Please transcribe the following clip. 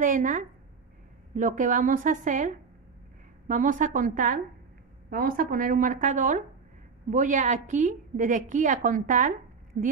Cadenas, lo que vamos a hacer, vamos a contar, vamos a poner un marcador. Voy a aquí, desde aquí a contar.